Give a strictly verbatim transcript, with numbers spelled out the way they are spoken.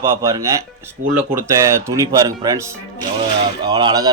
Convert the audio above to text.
பாப்பா பாருங்க, ஸ்கூலில் கொடுத்த துணி பாருங்க ஃப்ரெண்ட்ஸ், எவ்வளோ அவ்வளோ அழகாக.